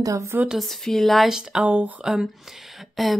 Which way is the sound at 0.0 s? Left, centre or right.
Right.